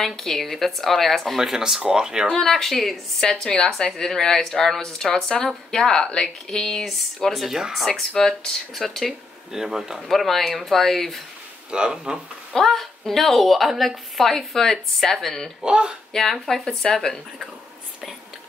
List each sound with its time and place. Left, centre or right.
0.0 s a woman's voice: centre
1.4 s speech: centre
2.3 s speech: centre
7.3 s a woman's voice: centre
8.1 s speech: centre
9.5 s speech: centre
10.0 s a woman's voice: centre
11.7 s speech: centre
12.5 s a woman's voice: centre
15.6 s speech: centre
16.1 s speech: centre